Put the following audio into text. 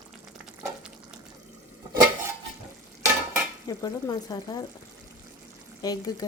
ఇప్పుడు మసాలా ఎగ్.